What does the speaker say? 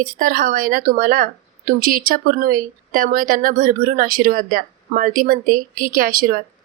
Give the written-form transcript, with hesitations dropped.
हेच तर हवं आहे ना तुम्हाला, तुमची इच्छा पूर्ण होईल, त्यामुळे त्यांना भरभरून आशीर्वाद द्या. मालती म्हणते, ठीक आहे आशीर्वाद.